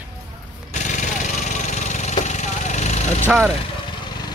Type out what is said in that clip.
अच्छा आ रहा है।